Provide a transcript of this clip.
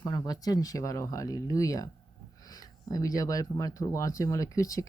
પણ વચન છે વાલો. હાલેલુયા. અને બીજા બાઇબલ પ્રમાણે થોડું વાંચું, એમાં લખ્યું છે.